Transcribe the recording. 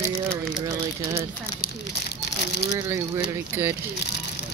Really, really good. Really, really good.